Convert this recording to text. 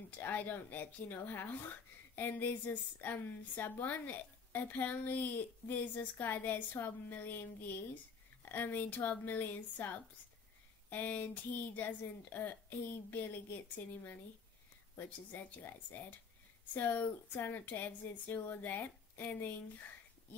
I don't actually know how. And there's this sub one. Apparently there's this guy that has 12 million views. I mean 12 million subs. And he doesn't, he barely gets any money, which is actually quite sad. So sign up to AdSense, do all that, and then.